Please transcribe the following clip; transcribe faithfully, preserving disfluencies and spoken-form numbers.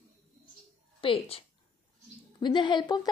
page. With the help of the